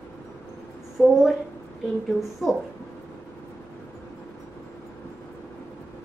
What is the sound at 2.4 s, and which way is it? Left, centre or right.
Speech, centre.